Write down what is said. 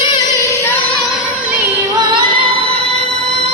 কামলিওয়ালা।